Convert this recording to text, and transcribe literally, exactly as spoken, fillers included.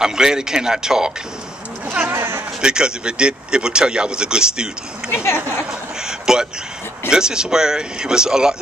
I'm glad it cannot talk, because if it did, it would tell you I was a good student. But this is where it was a lot.